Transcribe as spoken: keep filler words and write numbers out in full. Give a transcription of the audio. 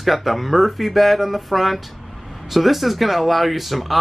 It's got the Murphy bed on the front. So this is gonna allow you some